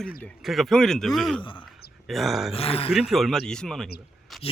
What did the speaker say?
그러니까 평일인데 우리. 야, 그린피 얼마지? 20만 원인가?